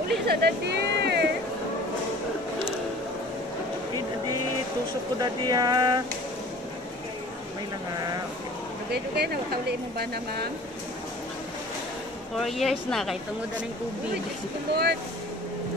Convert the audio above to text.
Uli sa daddy. Eh, daddy, tusok ko daddy ha. May lang ha. Okay. Dugay-dugay na kauli mo ba na, ma'am? 4 years na kay tungod na ng COVID. Uy, Diyos ko Lord.